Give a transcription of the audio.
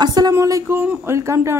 আসসালামু আলাইকুম, welcome to.